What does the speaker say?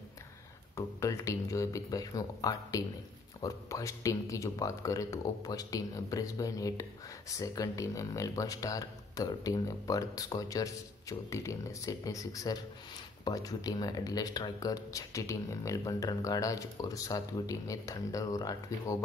Total team जो है big bash में वो 8 टीम है। और फर्स्ट टीम की जो बात करें तो वो फर्स्ट टीम है Brisbane heat, second team है Melbourne star, third team है पर्थ स्कॉचर्स, चौथी टीम है सिडनी सिक्सर, पांचवी टीम है एडिलेड स्ट्राइकर, छठी टीम है मेलबर्न रेनेगेड्स और सातवीं टीम है थंडर और आठवीं होबार्ट।